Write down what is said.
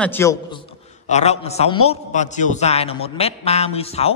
Chiều rộng là 61 và chiều dài là 1m36.